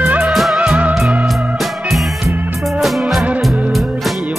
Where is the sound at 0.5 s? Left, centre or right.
Right.